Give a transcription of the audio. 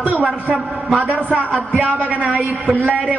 10 വർഷം മദർസ അധ്യാപകനായി പിള്ളേരെ